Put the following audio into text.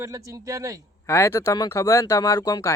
એટલે ચિંતા નહીં. હા, એ તો તમને ખબર ને તમારું કામ.